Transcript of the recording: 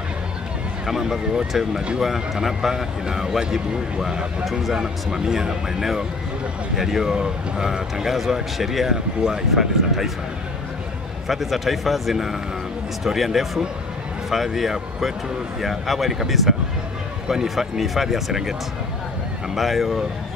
Kama ambavyo wote mnajua, TANAPA ina wajibu wa kutunza na kusimamia maeneo yaliyotangazwa kisheria kuwa hifadhi za taifa. Hifadhi za taifa zina historia ndefu. Hifadhi ya kwetu ya awali kabisa ilikuwa ni hifadhi ya Serengeti ambayo